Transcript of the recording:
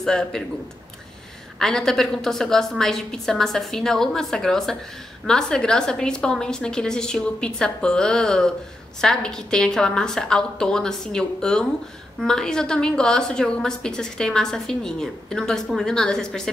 Essa pergunta. A Nata perguntou se eu gosto mais de pizza massa fina ou massa grossa. Massa grossa, principalmente naqueles estilo pizza pan, sabe? Que tem aquela massa autona, assim, eu amo. Mas eu também gosto de algumas pizzas que tem massa fininha. Eu não tô respondendo nada, vocês perceberam?